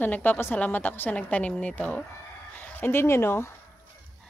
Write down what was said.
So, nagpapasalamat ako sa nagtanim nito. And then, you know,